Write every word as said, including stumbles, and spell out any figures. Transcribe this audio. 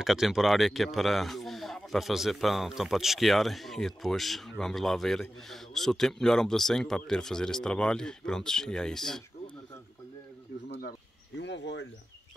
A temporária que é para, para fazer, para, então, para tosquiar, e depois vamos lá ver se o tempo melhora um pedacinho para poder fazer esse trabalho. Prontos, e é isso. E uma ovelha.